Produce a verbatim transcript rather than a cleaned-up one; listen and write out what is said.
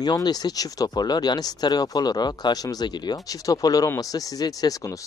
Mion'da ise çift hoparlör, yani stereo hoparlör olarak karşımıza geliyor. Çift hoparlör olması size ses konusunda